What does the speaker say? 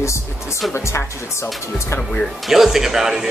It sort of attaches itself to you. It's kind of weird. The other thing about it